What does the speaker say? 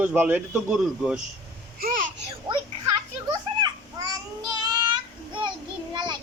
গোশ ভালো, এটা তো গরুর গোশ। হ্যাঁ, ওই খাসির গোশ না অনেক ঘৃণা লাগে।